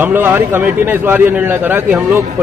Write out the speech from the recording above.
हम लोग हमारी कमेटी ने इस बार ये निर्णय करा कि हम लोग।